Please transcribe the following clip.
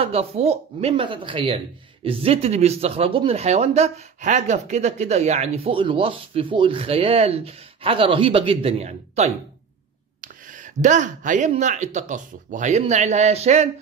درجه فوق مما تتخيلي. الزيت اللي بيستخرجوه من الحيوان ده حاجة في كده كده يعني فوق الوصف، فوق الخيال، حاجة رهيبة جدا يعني. طيب ده هيمنع التقصف وهيمنع الهيشان.